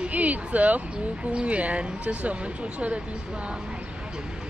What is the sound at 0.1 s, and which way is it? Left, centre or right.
Speech, right.